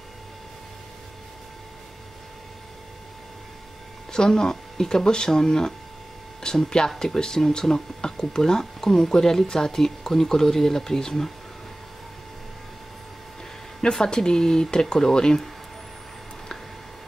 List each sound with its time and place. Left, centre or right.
4.1 s speech: left
13.9 s speech: left